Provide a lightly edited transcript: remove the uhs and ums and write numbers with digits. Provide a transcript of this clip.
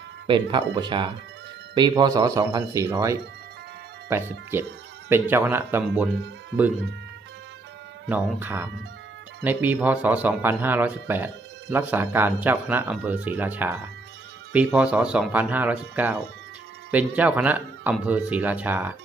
เป็นพระอุปัชฌาย์ ปีพ.ศ. 2487 เป็นเจ้าคณะตำบลบึงหนองขาม ในปีพ.ศ. 2518 รักษาการเจ้าคณะอำเภอศรีราชา ปีพ.ศ. 2519 เป็นเจ้าคณะอำเภอศรีราชา